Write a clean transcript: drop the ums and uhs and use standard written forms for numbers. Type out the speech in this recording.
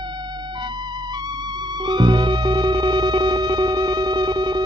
(no speech)